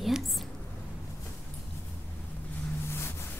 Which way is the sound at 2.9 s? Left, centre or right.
Left.